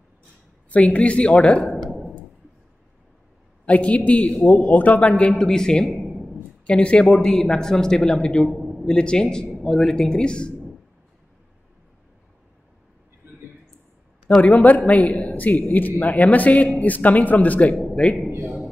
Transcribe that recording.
If I increase the order, I keep the out of band gain to be same. Can you say about the maximum stable amplitude? Will it change or will it increase? Now remember, my MSA is coming from this guy, right? Yeah.